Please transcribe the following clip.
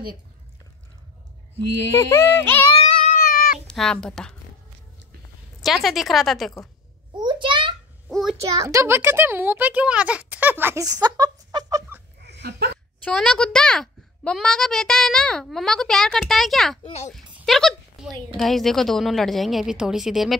ये हाँ बता, क्या से दिख रहा था तेरे को? ऊंचा ऊंचा। तो कहते मुंह पे क्यों आ जाता है भाई साहब? छोना कुत्ता मम्मा का बेटा है ना, मम्मा को प्यार करता है क्या? नहीं। तेरे को। गाइस देखो दोनों लड़ जाएंगे अभी थोड़ी सी देर में।